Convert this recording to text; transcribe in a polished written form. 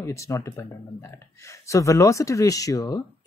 It's not dependent on that. So velocity ratio